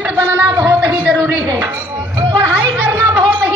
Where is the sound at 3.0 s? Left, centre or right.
Right.